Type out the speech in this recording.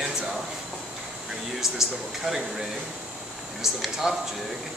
Ends off. We're going to use this little cutting ring and this little top jig.